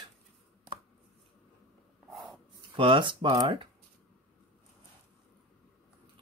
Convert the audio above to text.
First part.